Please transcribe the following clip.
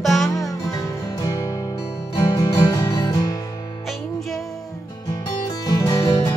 Angel.